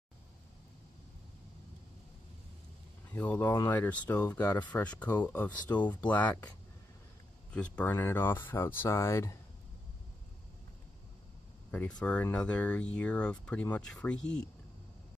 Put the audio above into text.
The old all-nighter stove got a fresh coat of stove black. Just burning it off outside. Ready for another year of pretty much free heat.